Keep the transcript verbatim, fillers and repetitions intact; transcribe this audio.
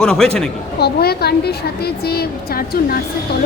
কোনো হয়েছে নাকি? অভয়াকাণ্ডের সাথে যে চারজন নার্সের তলব।